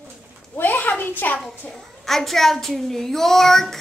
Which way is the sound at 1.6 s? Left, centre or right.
Centre.